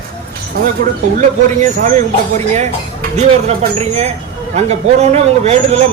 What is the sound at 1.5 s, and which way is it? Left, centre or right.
Speech, right.